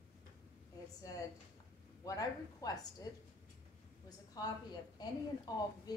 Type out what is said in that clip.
It said, what I requested was a copy of any and all